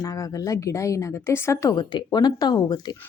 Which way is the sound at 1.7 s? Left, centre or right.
Left.